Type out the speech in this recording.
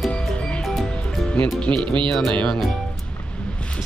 มีตอนไหนบ้างอะ